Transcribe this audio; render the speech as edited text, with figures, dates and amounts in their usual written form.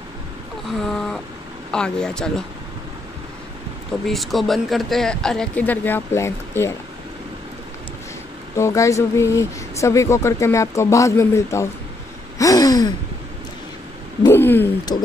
हाँ आ गया, चलो तो अभी इसको बंद करते हैं। अरे किधर गया प्लैंक, ये रहा। तो गाइस अभी सभी को करके मैं आपको बाद में मिलता हूँ। बूम। तो।